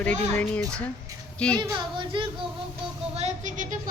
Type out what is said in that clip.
Ready হয়ে নিয়েছে। কি?